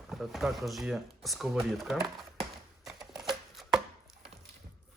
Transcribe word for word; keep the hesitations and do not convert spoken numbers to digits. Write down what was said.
Також є сковорідка.